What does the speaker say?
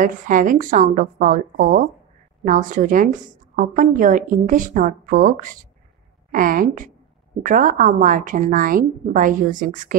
Words having sound of vowel O. Now students, open your English notebooks and draw a margin line by using scale.